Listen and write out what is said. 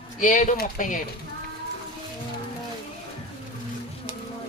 7:37.